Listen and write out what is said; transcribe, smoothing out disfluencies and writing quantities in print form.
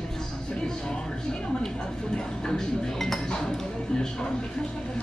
Sige naman.